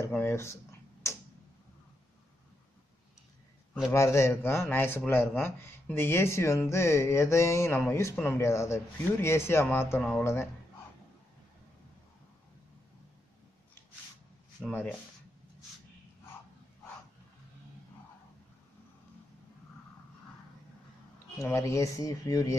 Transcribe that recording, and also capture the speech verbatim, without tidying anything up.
இருக்கும் வேவ்ஸ், இந்த மாதிரி தான் இருக்கும், நாய்ஸபுளாக இருக்கும். இந்த ஏசி வந்து எதையும் நம்ம யூஸ் பண்ண முடியாது, அதை பியூர் ஏசியாக மாற்றணும், அவ்வளோதான். இந்த மாதிரி இந்த மாதிரி ஏசி பியூர்.